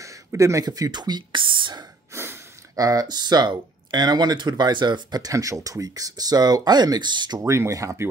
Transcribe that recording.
We did make a few tweaks. And I wanted to advise of potential tweaks. So I am extremely happy